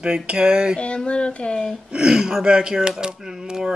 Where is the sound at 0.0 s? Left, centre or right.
Centre.